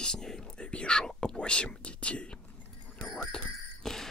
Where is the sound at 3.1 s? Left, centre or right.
Centre.